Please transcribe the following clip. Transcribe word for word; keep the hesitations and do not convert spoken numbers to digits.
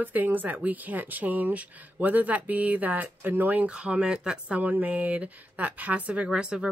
Of things that we can't change, whether that be that annoying comment that someone made, that passive-aggressive